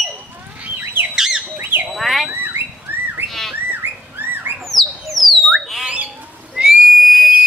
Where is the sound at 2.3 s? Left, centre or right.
Right.